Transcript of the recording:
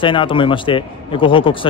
たいなと思いまして、ご報告さ